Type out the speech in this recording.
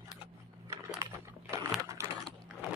(no speech)